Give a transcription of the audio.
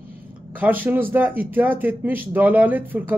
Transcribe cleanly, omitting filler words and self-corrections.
Karşınızda ittihat etmiş dalalet fırkaları.